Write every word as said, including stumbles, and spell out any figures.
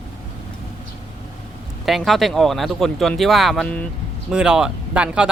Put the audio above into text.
แทงเข้าแทงออกนะทุกคนจนที่ว่ามันมือเราดันเข้า